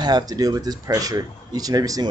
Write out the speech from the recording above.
Have to deal with this pressure each and every single